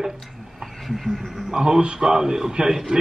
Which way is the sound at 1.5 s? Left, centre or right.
Centre.